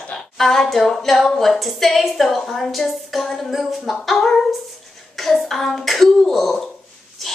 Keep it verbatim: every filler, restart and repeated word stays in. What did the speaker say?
I don't know what to say, so I'm just gonna move my arms, 'cause I'm cool.